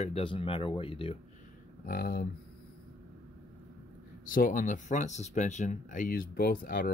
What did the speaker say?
It doesn't matter what you do. So on the front suspension, I use both outer